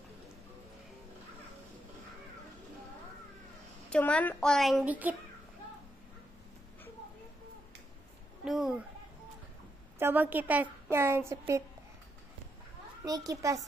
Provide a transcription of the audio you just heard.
Cuman oleng dikit. Duh. Coba kita nyalain speed. Ini kipas.